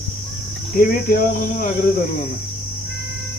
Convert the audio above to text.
ठेवी ठेवा म्हणून आग्रह धरला नाही.